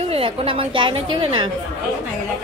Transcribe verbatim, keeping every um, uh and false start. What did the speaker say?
Đây nè, cô Năm ăn chay nó trước đây nè.